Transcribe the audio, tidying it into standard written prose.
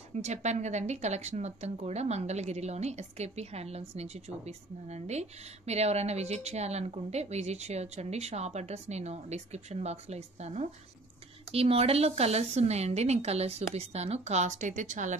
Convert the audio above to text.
నేను చెప్పాను కదండి, కలెక్షన్ మొత్తం కూడా మంగళగిరిలోని ఎస్కేపీ హ్యాండ్లూమ్స్ నుంచి చూపిస్తున్నానండి. మీరు ఎవరైనా విజిట్ చేయాలనుకుంటే విజిట్ చేయొచ్చండి. షాప్ అడ్రస్ నేను డిస్క్రిప్షన్ బాక్స్లో ఇస్తాను. ఈ మోడల్లో కలర్స్ ఉన్నాయండి, నేను కలర్స్ చూపిస్తాను. కాస్ట్ అయితే చాలా